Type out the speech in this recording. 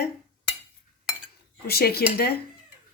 Bu şekilde.